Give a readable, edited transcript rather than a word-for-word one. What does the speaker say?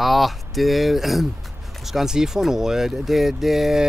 Ja, det, hva skal en si for noe? Det.